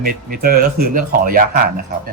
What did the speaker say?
Meter ก็คือเรื่องของระยะห่างนะครับ